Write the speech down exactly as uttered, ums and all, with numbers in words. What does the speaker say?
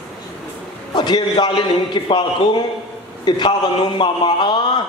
Pathian zalin hin ki pa kung i thawanum ma ma a.